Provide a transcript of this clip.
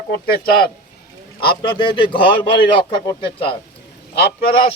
করতে চান, আপনাদের যদি ঘর বাড়ি রক্ষা করতে চান, আপনারা।